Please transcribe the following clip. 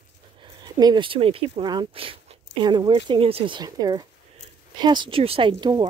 Maybe there's too many people around. And the weird thing is their passenger side door.